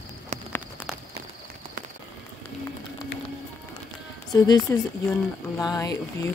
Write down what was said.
So this is Yunlai View.